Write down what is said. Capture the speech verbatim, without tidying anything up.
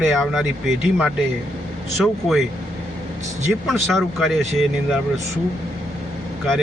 આવનારી પેઢી માટે સૌ કોઈ જે પણ સારું કાર્ય છે એની અંદર આપણે શું કાર્ય.